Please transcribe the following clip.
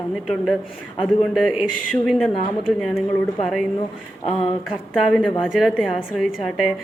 തന്നിട്ടുണ്ട്. അതുകൊണ്ട് യേശുവിന്റെ നാമത്തിൽ ഞാൻ നിങ്ങളോട് പറയുന്നു, കർത്താവിന്റെ വചനത്തെ ആശ്രയിച്ചാട്ടെ.